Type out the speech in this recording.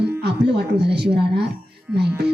आपलं वाटोळ झाल्याशिवाय राहणार नाही.